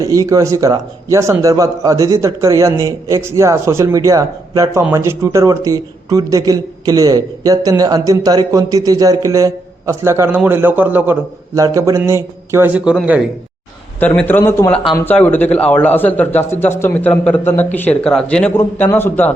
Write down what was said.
eKYC करा. या संदर्भात अदिती तटकरे यांनी एक्स या social media platform म्हणजेच ट्विटरवरती ट्विट देखील केले आहे. यात त्यांनी अंतिम तारीख कोणती ते जाहीर केले असल्या कारणामुळे लवकरात लवकर लाडक्या बहिणींनी KYC करून घ्यावी. तर मित्रांनो, तुम्हाला आमचा व्हिडिओ देखील आवडला असेल तर जास्तीत जास्त मित्रांपर्यंत नक्की शेअर करा, जेणेकरून त्यांना सुद्धा.